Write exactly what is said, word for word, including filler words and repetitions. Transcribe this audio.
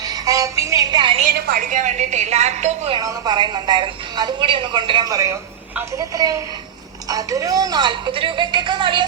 ആ, പിന്നെ എന്റെ അനിയന് പഠിക്കാൻ വേണ്ടിട്ട് ലാപ്ടോപ്പ് വേണമെന്ന് പറയുന്നുണ്ടായിരുന്നു. അതും കൂടി ഒന്ന് കൊണ്ടുവരാൻ പറയോ? അതിനെത്രയാവും? അതൊരു നാല്പത് രൂപയ്ക്കൊക്കെ നല്ല.